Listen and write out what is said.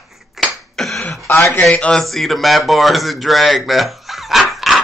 I can't unsee the Matt Barnes and drag now.